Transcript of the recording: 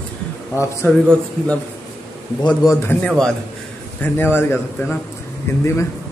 आप सभी को मतलब बहुत बहुत धन्यवाद, धन्यवाद कह सकते हैं ना हिंदी में।